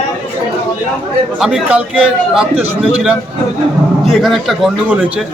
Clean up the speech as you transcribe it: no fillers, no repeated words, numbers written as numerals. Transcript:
আমি কালকে রাত্রে শুনেছিলাম যে এখানে একটা গন্ডগোল হয়েছে।